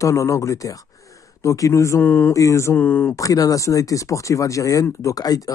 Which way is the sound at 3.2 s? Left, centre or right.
Left.